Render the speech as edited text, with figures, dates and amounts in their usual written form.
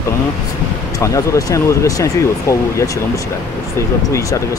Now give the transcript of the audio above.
可能厂家做的线路这个线序有错误，也启动不起来。所以说注意一下这个。